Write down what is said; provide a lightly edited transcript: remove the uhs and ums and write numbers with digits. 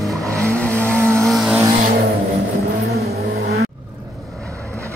(no speech)